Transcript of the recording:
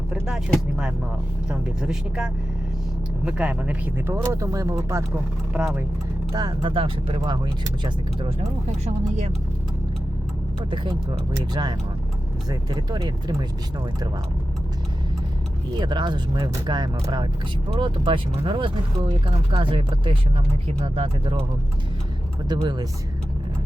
Передачу, знімаємо автомобіль з ручника, вмикаємо необхідний поворот, у моєму випадку правий, та, надавши перевагу іншим учасникам дорожнього руху, якщо вони є, потихеньку виїжджаємо з території, дотримуючись бічного інтервалу. І одразу ж ми вмикаємо правий показчик повороту, бачимо на розмітку, яка нам вказує про те, що нам необхідно дати дорогу. Подивились.